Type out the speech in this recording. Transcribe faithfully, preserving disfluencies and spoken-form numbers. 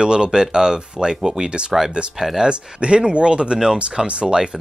A little bit of like what we describe this pen as. The hidden world of the gnomes comes to life in